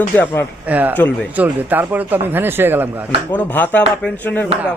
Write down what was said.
আপনার চলবে। চলবে। তারপরে তো আমি ভ্যানিশ হয়ে গেলাম গা। কোনো ভাতা বা পেনশনের কোনো।